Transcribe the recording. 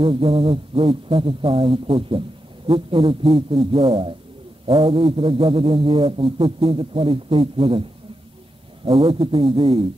You have given us great satisfying portion, this inner peace and joy. All these that are gathered in here from 15 to 20 states with us are worshiping Thee.